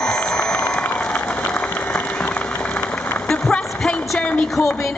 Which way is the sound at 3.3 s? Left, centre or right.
Centre.